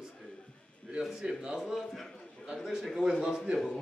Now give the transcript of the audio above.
Лет 7 назад, но тогда еще никого из вас не было.